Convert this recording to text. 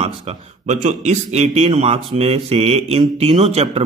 Marks का। बच्चों इस 18 मार्क्स में से इन तीनों चैप्टर।